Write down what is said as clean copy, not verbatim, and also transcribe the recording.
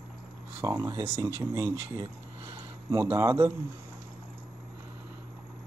Fauna recentemente mudada.